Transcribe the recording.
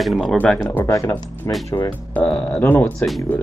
Backing up. We're backing up. We're backing up to make sure. I don't know what set you go to.